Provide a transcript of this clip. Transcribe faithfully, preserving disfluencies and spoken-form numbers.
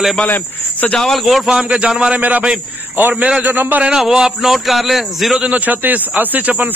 Available है। सजावल goat farm के जानवर है मेरा भाई। और मेरा जो नंबर है ना वो आप नोट कर लें, जीरो तीन छत्तीस अस्सी छप्पन।